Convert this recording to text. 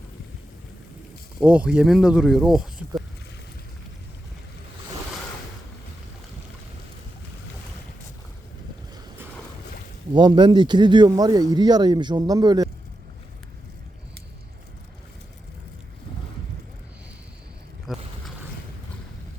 Oh, yemim de duruyor. Oh süper. Ulan ben de ikili diyorum var ya, iri yaraymış ondan böyle.